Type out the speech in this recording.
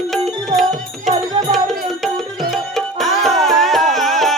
வீசுதோ, பருவ பாரதம் கூடுதோ.